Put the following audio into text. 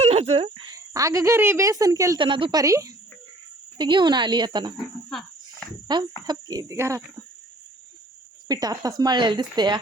अगं घरी बेसन केलं ना दुपारी, ते घेऊन आली येताना. हा, हपकी येते घरात. पिठं आत्ताच मळलेलं दिसते या.